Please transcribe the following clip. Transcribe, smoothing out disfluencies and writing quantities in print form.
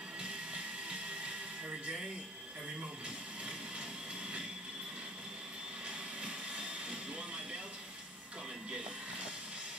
Every day, every moment. You want my belt? Come and get it.